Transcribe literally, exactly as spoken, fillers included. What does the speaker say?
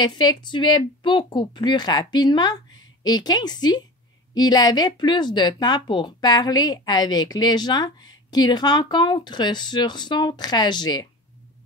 S'effectuait beaucoup plus rapidement et qu'ainsi, il avait plus de temps pour parler avec les gens qu'il rencontre sur son trajet.